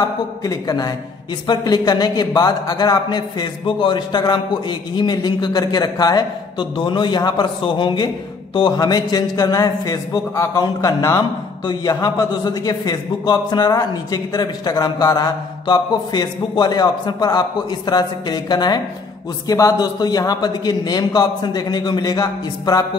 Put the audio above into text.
आपको क्लिक करना है। इस पर क्लिक करने के बाद अगर आपने फेसबुक और इंस्टाग्राम को एक ही में लिंक करके रखा है तो दोनों यहाँ पर शो होंगे। तो हमें चेंज करना है फेसबुक अकाउंट का नाम। तो यहाँ पर दोस्तों देखिए फेसबुक का ऑप्शन आ रहा, नीचे की तरफ इंस्टाग्राम का आ रहा। तो आपको फेसबुक वाले ऑप्शन पर आपको इस तरह से क्लिक करना है। उसके बाद दोस्तों यहाँ पर देखिए नेम का ऑप्शन देखने को मिलेगा, इस पर आपको।